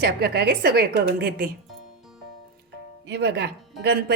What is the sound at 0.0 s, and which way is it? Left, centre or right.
A woman's voice, right.